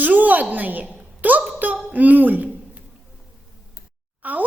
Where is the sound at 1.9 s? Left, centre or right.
Right.